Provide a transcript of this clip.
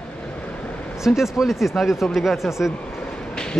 Sunteți polițist, n-aveți obligația să